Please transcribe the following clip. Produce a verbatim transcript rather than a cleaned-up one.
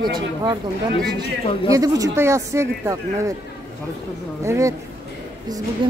Geçiyor. Pardon ben de yedi buçukta yatsıya gitti aklım, evet. Evet. Biz bugün